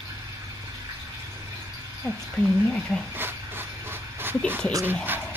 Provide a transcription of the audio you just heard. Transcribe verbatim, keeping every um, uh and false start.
That's pretty weird, right? Look at Katie.